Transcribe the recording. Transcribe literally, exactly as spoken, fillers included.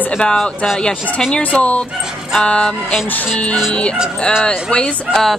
About, uh, yeah, she's ten years old, um, and she uh, weighs uh,